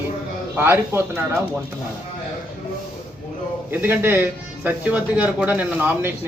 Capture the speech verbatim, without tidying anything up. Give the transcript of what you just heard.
పారిపోతున్నాడా, ఉంటున్నాడా? ఎందుకంటే సత్యవతి గారు కూడా నిన్న నామినేషన్.